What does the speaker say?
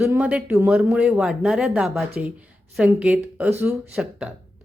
मेंदूमध्ये ट्यूमरमुळे वाढणाऱ्या दाबाचे संकेत असू शकतात.